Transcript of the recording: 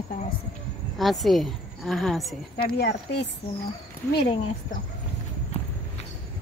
Están así. Ah, sí. Ajá, sí. Que había hartísimo. Miren esto.